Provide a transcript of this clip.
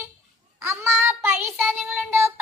അമ്മ, പഴയ സാധനങ്ങളുണ്ടോ?